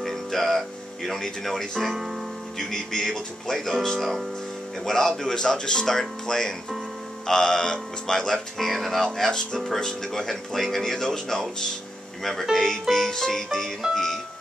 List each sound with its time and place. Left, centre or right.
0.0 s speech: centre
8.5 s speech: centre